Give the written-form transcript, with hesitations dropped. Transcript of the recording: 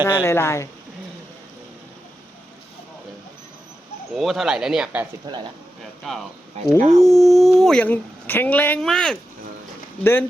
หน้าลาย โอ้เท่าไหร่แล้วเนี่ย80เท่าไหร่แล้ว 89 ๆโอ้ยังแข็งแรงมาก เดิน